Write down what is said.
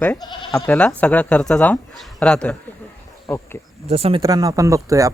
आपल्याला सगळा खर्च जाऊन राहतोय. ओके. जसं मित्रांनो आपण बघतोय.